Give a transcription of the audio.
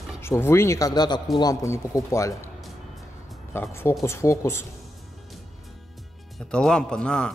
Что вы никогда такую лампу не покупали. Так, фокус, фокус. Это лампа на